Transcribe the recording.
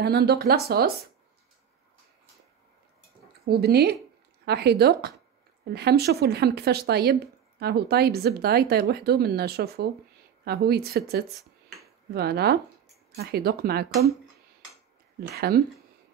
هنا ندوق la sauce وبني راح يذوق اللحم. شوفوا اللحم كيفاش طايب، راهو طايب زبدة يطير وحده منا، شوفوا راهو يتفتت. Voilà راح يذوق معكم اللحم.